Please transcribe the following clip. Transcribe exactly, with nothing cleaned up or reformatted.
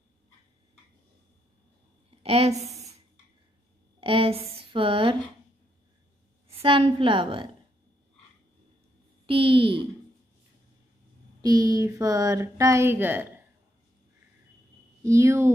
S, S for sunflower. T, T for tiger. U.